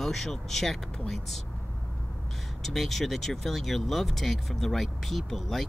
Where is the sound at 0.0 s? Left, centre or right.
Centre.